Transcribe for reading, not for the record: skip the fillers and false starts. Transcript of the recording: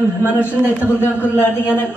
Mana shunday tug'ilgan kunlarda yana.